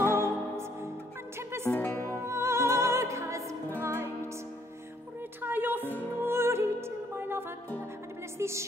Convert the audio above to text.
And tempest dark as night. Retire your fury till my love appear, and bless these.